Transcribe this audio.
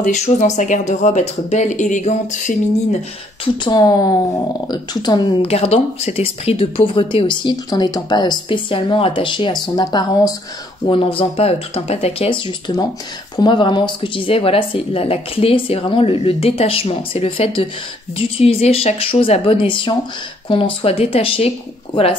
Des choses dans sa garde-robe, être belle, élégante, féminine, tout en gardant cet esprit de pauvreté aussi, tout en n'étant pas spécialement attachée à son apparence ou en n'en faisant pas tout un pataquès justement. Pour moi, vraiment, ce que je disais, voilà, c'est la clé, c'est vraiment le détachement, c'est le fait d'utiliser chaque chose à bon escient, qu'on en soit détaché, voilà.